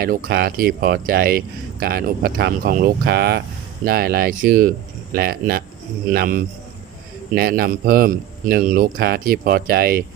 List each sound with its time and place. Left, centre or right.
0.0 s speech: right